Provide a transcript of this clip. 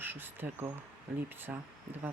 6 lipca.